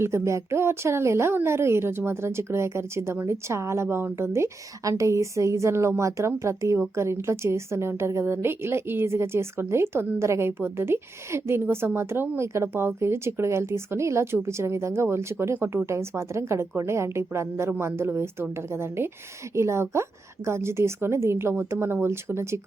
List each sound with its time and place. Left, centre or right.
0.0 s a woman's voice: right